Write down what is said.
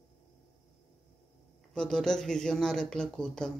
Vă doresc vizionare plăcută!